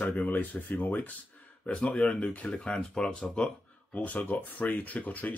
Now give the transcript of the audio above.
Only been released for a few more weeks, but it's not the only new Killa Kanz products I've got. I've also got 3 Trick or Treat